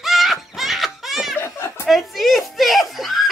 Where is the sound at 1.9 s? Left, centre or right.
Centre.